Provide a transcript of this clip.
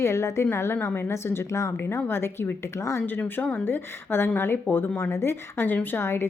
எல்லாத்தையும் நல்லா நாம் என்ன செஞ்சுக்கலாம் அப்படின்னா வதக்கி விட்டுக்கலாம். 5 நிமிஷம் வந்து வதங்கினாலே போதுமானது. 5 நிமிஷம் ஆயிடுச்சு.